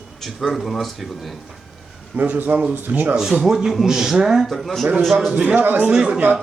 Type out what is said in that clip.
Четвер, 12 годині. Ми вже з вами Ну, зустрічалися. сьогодні уже Так наша Ми вже з вами 9 зустрічалися, липня.